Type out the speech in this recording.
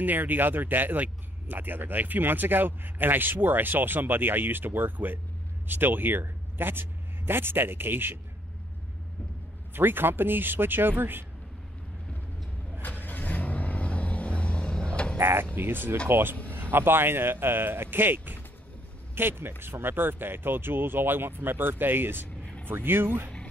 There the other day, like not the other day, a few months ago, and I swore I saw somebody I used to work with still here. That's dedication. 3 companies switchovers. Acme, this is the cost. I'm buying a cake mix for my birthday. I told Jules all I want for my birthday is for you.